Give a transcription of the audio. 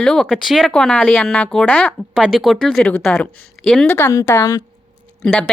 ఒక చీర కొనాలి అన్నా కూడా 10 కొట్లు తిరుగుతారు. ఎందుకంత? ద.